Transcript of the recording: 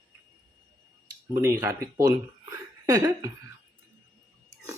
มื้อนี้ขาดพริกป่น